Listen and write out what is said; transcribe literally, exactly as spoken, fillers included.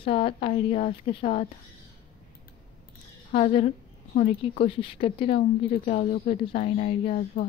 साथ आइडियाज़ के साथ हाज़िर होने की कोशिश करती रहूँगी, जो कि आप लोगों के डिज़ाइन आइडियाज़ बहुत।